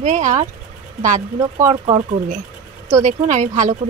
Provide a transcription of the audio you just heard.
আর দাঁতগুলো কড়কড় করবে। তো দেখুন আমি ভালো করে।